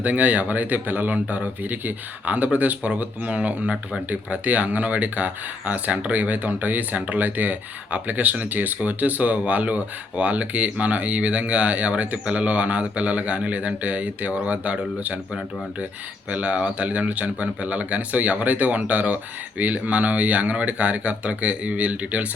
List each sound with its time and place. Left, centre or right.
0.0 s speech: right
16.3 s speech: right